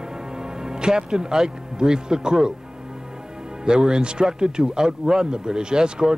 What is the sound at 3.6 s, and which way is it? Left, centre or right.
Speech, right.